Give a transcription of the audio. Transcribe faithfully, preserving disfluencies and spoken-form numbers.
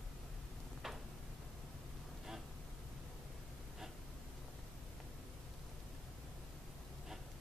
(no speech)